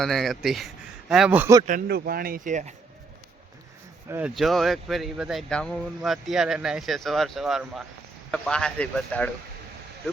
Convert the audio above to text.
અને હતી અહીંયા બહુ ઠંડુ પાણી છે. જો એક ફેર એ બધા ધામુમાં અત્યારે નાય છે સવાર સવારમાં. પાસેથી બતાડું.